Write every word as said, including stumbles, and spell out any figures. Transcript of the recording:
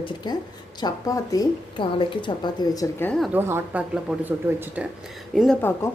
வச்சுருக்கேன். சப்பாத்தி காலைக்கு சப்பாத்தி வச்சுருக்கேன். அதுவும் ஹாட் பேக்கில் போட்டு சுட்டு வச்சுட்டேன். இந்த பக்கம்.